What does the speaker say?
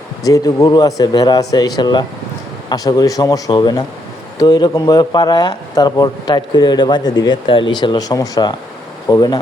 যেহেতু গরু আছে, ভেড়া আছে, ইনশাল্লাহ আশা করি সমস্যা হবে না। তো এরকমভাবে পাড়ায় তারপর টাইট করে এটা বাঁধে দিবে, তাহলে ইনশাল্লাহ সমস্যা হবে না।